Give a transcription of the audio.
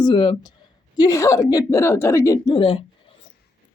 Diyor hareketlere bak, hareketlere.